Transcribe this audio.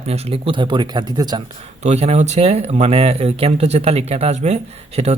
আপনি আসলে কোথায় পরীক্ষা দিতে চান। তো ওইখানে হচ্ছে মানে কেন্দ্রের যে তালিকাটা আসবে সেটা।